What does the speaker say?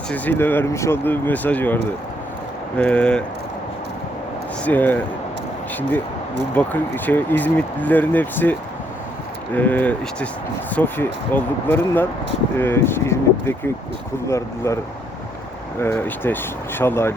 Sesiyle vermiş olduğu bir mesaj vardı. Şimdi bu bakın şey İzmitlilerin hepsi işte Sofi olduklarından İzmit'teki kullardılar, işte Şalay.